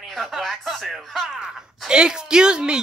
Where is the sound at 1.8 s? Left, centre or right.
Centre.